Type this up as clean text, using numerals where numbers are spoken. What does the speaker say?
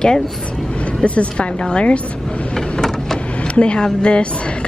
This is $5. They have this